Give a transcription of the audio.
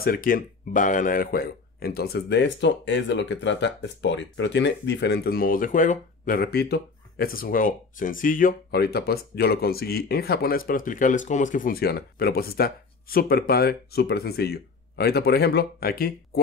Ser quien va a ganar el juego. Entonces de esto es de lo que trata Spot It. Pero tiene diferentes modos de juego. Les repito, este es un juego sencillo. Ahorita pues yo lo conseguí en japonés para explicarles cómo es que funciona. Pero pues está súper padre, súper sencillo. Ahorita, por ejemplo, aquí.